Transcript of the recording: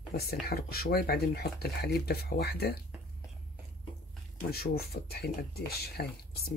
بس نحركه شوي، بعدين نحط الحليب دفعة واحدة ونشوف الطحين قديش. هاي بسم.